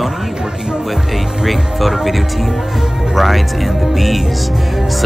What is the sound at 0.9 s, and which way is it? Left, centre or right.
Speech, centre.